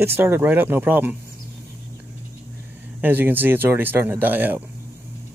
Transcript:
It started right up, no problem. As you can see, it's already starting to die out.